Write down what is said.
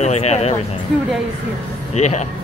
Really had everything. Like 2 days here. Yeah.